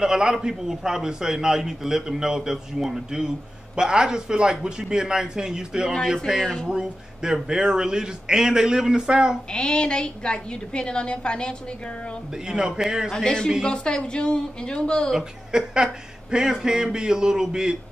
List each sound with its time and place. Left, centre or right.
0.0 s a man's voice: centre
6.4 s a man's voice: centre
6.7 s a man's voice: centre
9.5 s a woman's voice: centre
12.4 s a man's voice: centre
13.1 s a man's voice: centre
15.1 s a man's voice: centre